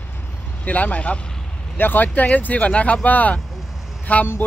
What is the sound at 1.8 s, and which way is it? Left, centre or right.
Speech, left.